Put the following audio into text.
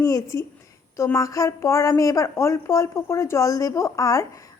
নিয়েছি। তো মাখার পর আমি এবার অল্প অল্প করে জল দেব আর